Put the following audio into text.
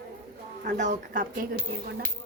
എന്താ ഓക്ക് cup cake കിട്ടിയ കൊണ്ടാ.